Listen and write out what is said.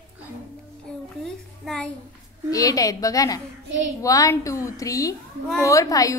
एवढी नाही. 8 आहेत बघा ना. 1, 2, 3, 4, 5.